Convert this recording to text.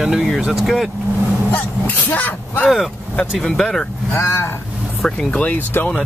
On New Year's, that's good. Oh, that's even better. Freaking glazed donut.